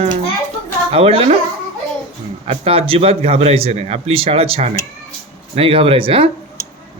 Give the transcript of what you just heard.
आवडलं ना? आता अजिबात घाबरायचं नाही. आपली शाळा छान आहे, नाही घाबरायचं. हां.